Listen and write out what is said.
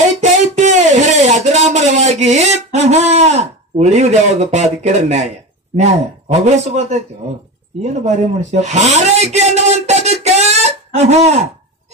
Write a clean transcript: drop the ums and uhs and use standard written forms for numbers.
ಐತಿ ಐತಿ. ಖರೆ ಅಜರಾಮರವಾಗಿ ಉಳಿಯುವುದು ಯಾವ್ದಪ್ಪ ಅದಕ್ಕೆ ನ್ಯಾಯ. ನ್ಯಾಯ ಹೊಗಳಸ್ ಗೊತ್ತೈತಿ. ಏನು ಬಾರಿ ಮನುಷ್ಯ. ಹಾರೈಕೆ ಅನ್ನುವಂಥದಕ್ಕ.